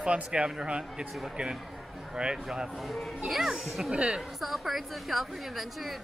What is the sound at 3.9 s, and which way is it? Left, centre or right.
Speech, centre.